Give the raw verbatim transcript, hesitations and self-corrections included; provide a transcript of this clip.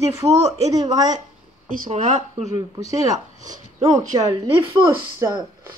Des faux et des vrais, ils sont là, je vais pousser là. Donc, les fausses.